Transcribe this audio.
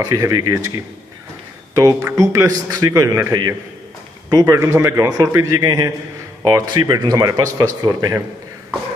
काफ़ी heavy gauge की। तो 2+3 का यूनिट है ये। 2 बेडरूम्स हमें ग्राउंड फ्लोर पे दिए गए हैं और 3 बेडरूम्स हमारे पास फर्स्ट फ्लोर पे हैं।